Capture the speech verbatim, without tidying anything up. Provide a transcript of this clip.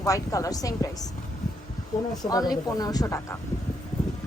White colour, same price. পনেরোশো। Only পনেরোশো টাকা।